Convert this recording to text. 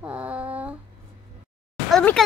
Mikä.